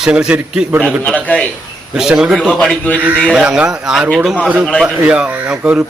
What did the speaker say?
ദൃശ്യങ്ങൾ ശരിക്ക് ഇവിടുന്ന് കിട്ടും, ദൃശ്യങ്ങൾ കിട്ടും. അപ്പൊ ഞങ്ങൾ ആരോടും ഒരു ഞങ്ങൾക്കൊരു.